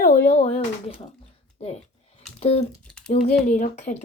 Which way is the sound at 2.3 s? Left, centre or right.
Left.